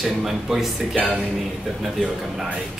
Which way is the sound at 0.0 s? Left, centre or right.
Centre.